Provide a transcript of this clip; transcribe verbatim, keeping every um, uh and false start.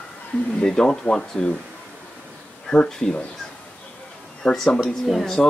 They don't want to hurt feelings, hurt somebody's feelings. Yes. So.